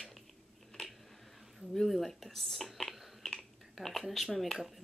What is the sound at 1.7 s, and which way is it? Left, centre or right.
Speech, centre.